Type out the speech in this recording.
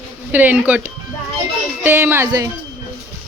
Raincoat ते माझं आहे.